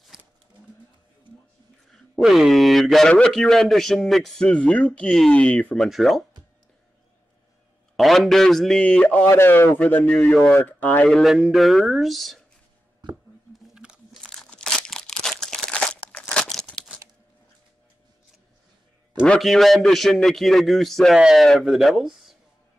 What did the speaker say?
We've got a rookie rendition, Nick Suzuki for Montreal. Anders Lee auto for the New York Islanders. Rookie rendition, Nikita Gusev for the Devils.